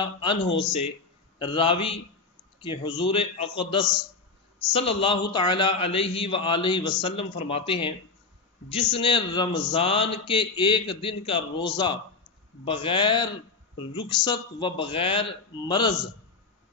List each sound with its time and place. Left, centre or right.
0.0 s speech: centre
1.4 s a man's voice: centre